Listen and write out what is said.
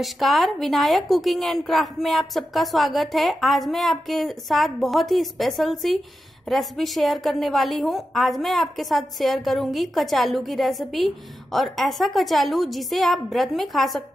नमस्कार, Vinayak cooking and craft में आप सबका स्वागत है। आज मैं आपके साथ बहुत ही स्पेशल सी रेसिपी शेयर करने वाली हूँ। आज मैं आपके साथ शेयर करूंगी कचालू की रेसिपी, और ऐसा कचालू जिसे आप व्रत में खा सकते।